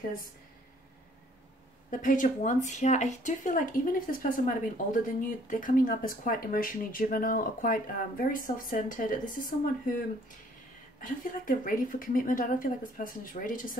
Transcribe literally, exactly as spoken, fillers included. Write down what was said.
Because the Page of Wands here, I do feel like even if this person might have been older than you, they're coming up as quite emotionally juvenile or quite um, very self-centered. This is someone who, I don't feel like they're ready for commitment. I don't feel like this person is ready to